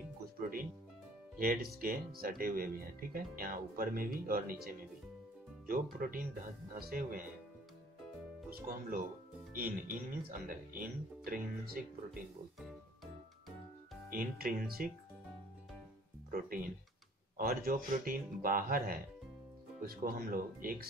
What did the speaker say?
कुछ protein heads के सटे हुए भी हैं, ठीक है, यहाँ ऊपर में भी और नीचे में भी। जो प्रोटीन धंसे हुए हैं उसको हम लोग इन मीन्स अंदर, इंट्रिंसिक प्रोटीन बोलते हैं, इंट्रिंसिक प्रोटीन। और जो प्रोटीन बाहर है उसको हम लोग।